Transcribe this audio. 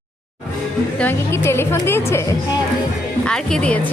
তোমাকে কি টেলিফোন দিয়েছে? হ্যাঁ, দিয়েছে। আর কি দিয়েছে?